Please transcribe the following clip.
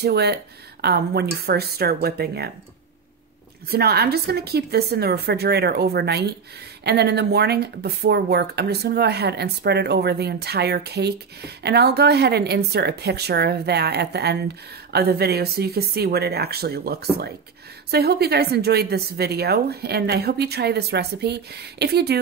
To it when you first start whipping it. So now I'm just going to keep this in the refrigerator overnight, and then in the morning before work, I'm just going to go ahead and spread it over the entire cake, and I'll go ahead and insert a picture of that at the end of the video so you can see what it actually looks like. So I hope you guys enjoyed this video, and I hope you try this recipe. If you do,